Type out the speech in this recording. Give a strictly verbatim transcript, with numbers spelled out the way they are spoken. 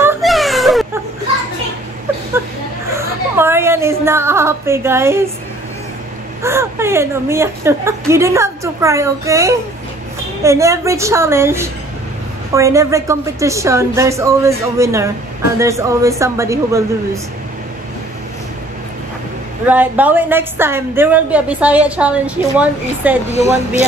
Marian is not happy, guys. Ayan, umiyak. You don't have to cry, okay? In every challenge or in every competition, there's always a winner and there's always somebody who will lose. Right, bawi next time. There will be a Bisaya challenge. You want, you said you want.